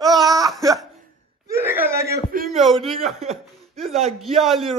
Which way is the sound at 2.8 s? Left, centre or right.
Right.